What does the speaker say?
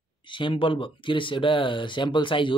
Sample के अरे, एउटा स्याम्पल साइज हो।